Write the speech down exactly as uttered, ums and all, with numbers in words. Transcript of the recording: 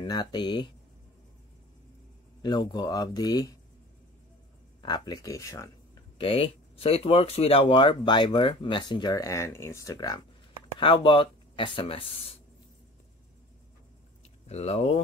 Not the logo of the application. Okay, so it works with our Viber, Messenger, and Instagram. How about S M S? Hello.